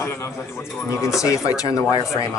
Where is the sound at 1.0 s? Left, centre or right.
Left.